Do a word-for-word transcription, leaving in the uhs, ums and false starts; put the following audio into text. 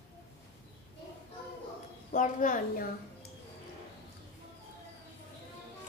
Warnanya.